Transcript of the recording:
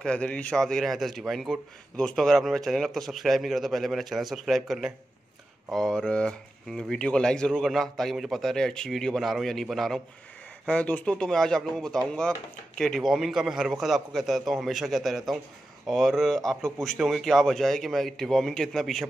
हैदर अली शाह, आप देख रहे हैं हैदर्स डिवाइन कोट। तो दोस्तों, अगर आपने मेरा चैनल अब तक सब्सक्राइब नहीं करा तो पहले मेरा चैनल सब्सक्राइब कर लें और वीडियो को लाइक ज़रूर करना ताकि मुझे पता रहे अच्छी वीडियो बना रहा हूँ या नहीं बना रहा हूँ। दोस्तों, तो मैं आज आप लोगों को बताऊँगा कि डिवॉर्मिंग का मैं हर वक्त आपको कहता रहता हूँ, हमेशा कहता रहता हूँ, और आप लोग पूछते होंगे कि क्या वजह है कि मैं डिवॉर्मिंग के इतना पीछे।